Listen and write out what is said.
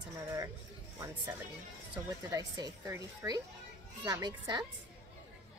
Another 170. So what did I say? 33? Does that make sense?